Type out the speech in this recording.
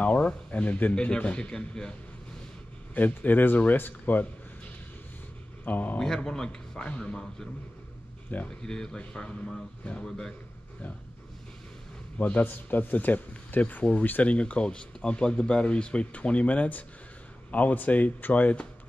Hour and it didn't kick in. It never kicked in, yeah. It is a risk, but we had one like 500 miles, didn't we? Yeah. Like he did like 500 miles on the way back. Yeah. But that's the tip for resetting your codes. Unplug the batteries, wait 20 minutes. I would say try it.